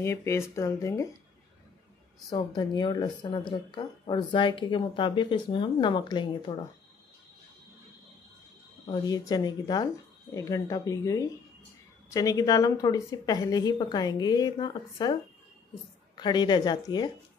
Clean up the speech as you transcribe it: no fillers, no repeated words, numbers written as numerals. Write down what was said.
ये पेस्ट डाल देंगे सौंफ, धनिया और लहसुन अदरक का, और जायके के मुताबिक इसमें हम नमक लेंगे थोड़ा। और ये चने की दाल 1 घंटा भीगी हुई। चने की दाल हम थोड़ी सी पहले ही पकाएंगे ना, अक्सर खड़ी रह जाती है।